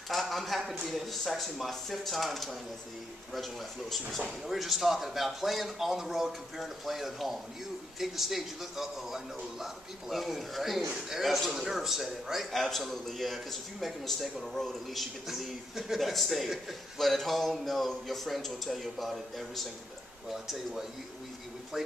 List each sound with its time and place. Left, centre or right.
0.1 s speech: centre
4.5 s speech: centre
21.7 s speech: centre